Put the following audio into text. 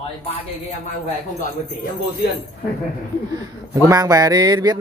Rồi ba cây ghe mang về không đòi 1 tỷ em vô duyên. Cứ mang về đi biết.